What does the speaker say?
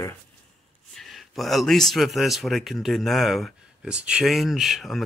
But at least with this, what I can do now is change on the